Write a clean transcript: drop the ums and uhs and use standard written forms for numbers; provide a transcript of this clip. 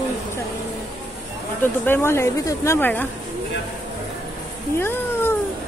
तो Dubai mall है भी तो इतना बड़ा। या।